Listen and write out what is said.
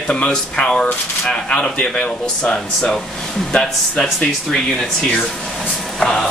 The most power out of the available sun. So that's these three units here.